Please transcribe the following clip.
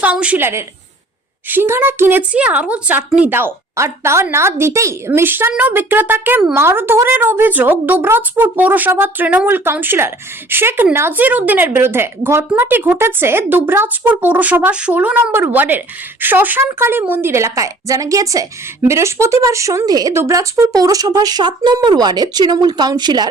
কাউন্সিলরের। সিঙ্গারা কিনেছি, আরও চাটনি দাও, আর তা না দিতেই মিষ্টান্ন বিক্রেতাকে মারধরের অভিযোগ দুবরাজপুর পৌরসভার তৃণমূল কাউন্সিলর শেখ নাজির উদ্দিনের বিরুদ্ধে। ঘটনাটি ঘটেছে দুবরাজপুর পৌরসভার 16 নম্বর ওয়ার্ডের শ্মশানকালী মন্দির এলাকায়। জানা গিয়েছে, বৃহস্পতিবার সন্ধে দুবরাজপুর পৌরসভার 7 নম্বর ওয়ার্ডের তৃণমূল কাউন্সিলর।